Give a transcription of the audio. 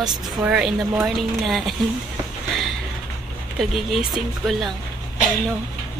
Almost 4 in the morning na and kagigising ko lang. I know.